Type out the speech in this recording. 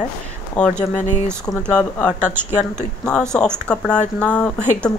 और जब मैंने इसको मतलब टच किया ना तो इतना सॉफ्ट कपड़ा, इतना एकदम।